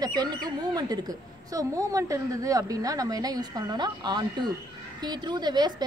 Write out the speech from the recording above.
இந்த பெண்ணுக்கு மூவ்மெண்ட் இருக்குது. ஸோ மூவ்மெண்ட் இருந்தது அப்படின்னா நம்ம என்ன யூஸ் பண்ணணும்னா on to. He threw the waste.